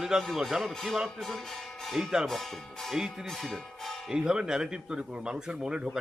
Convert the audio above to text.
বলিদান দিবস জানো তো কি ভারত কেশরী? এই তার বক্তব্য, এই তিনি ছিলেন। এইভাবে ন্যারেটিভ তৈরি করুন, মানুষের মনে ঢোকা।